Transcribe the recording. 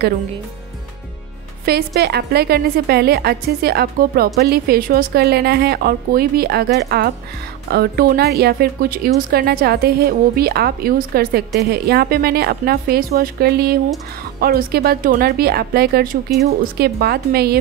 करूँगी। फेस पे अप्लाई करने से पहले अच्छे से आपको properly face wash कर लेना है और कोई भी अगर आप टोनर या फिर कुछ यूज़ करना चाहते हैं वो भी आप यूज़ कर सकते हैं। यहाँ पे मैंने अपना फेस वॉश कर लिए हूँ और उसके बाद टोनर भी अप्लाई कर चुकी हूँ। उसके बाद मैं ये